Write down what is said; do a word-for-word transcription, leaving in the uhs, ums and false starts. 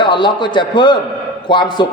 อัลลอฮ์ก็จะเพิ่มความสุข